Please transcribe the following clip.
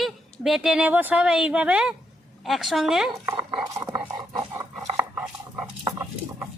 বেটে নেব সব এইভাবে একসঙ্গে।